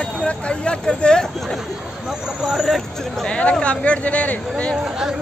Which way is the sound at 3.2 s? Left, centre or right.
Centre.